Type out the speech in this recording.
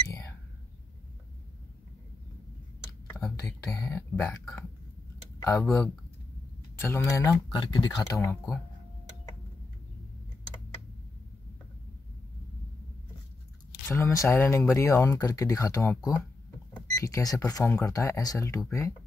ये अब देखते हैं बैक। अब चलो मैं ना करके दिखाता हूँ आपको। चलो मैं सायरन एक बार ये ऑन करके दिखाता हूँ आपको कि कैसे परफॉर्म करता है SL2 पे।